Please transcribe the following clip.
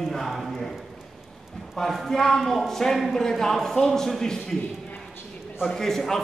Partiamo sempre da Alfonso Di Spina, perché.